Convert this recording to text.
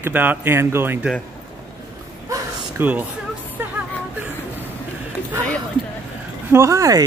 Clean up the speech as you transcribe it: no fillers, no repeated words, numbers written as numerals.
About Anne going to school. So sad. Say it like that. Why?